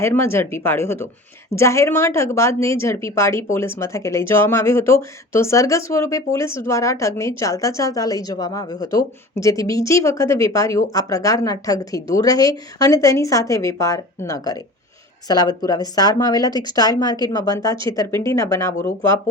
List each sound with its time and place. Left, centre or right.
0.0 s speech: centre